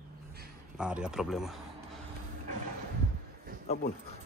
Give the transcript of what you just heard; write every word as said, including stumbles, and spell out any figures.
N-are ea problemă. Da, bun.